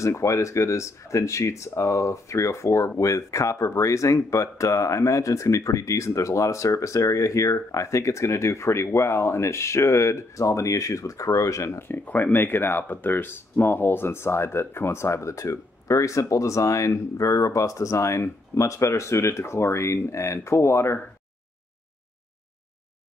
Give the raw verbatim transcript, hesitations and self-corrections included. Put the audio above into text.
Isn't quite as good as thin sheets of three oh four with copper brazing, but uh, I imagine it's gonna be pretty decent. There's a lot of surface area here. I think it's gonna do pretty well, and it should resolve any issues with corrosion. I can't quite make it out, but there's small holes inside that coincide with the tube. Very simple design, very robust design, much better suited to chlorine and pool water.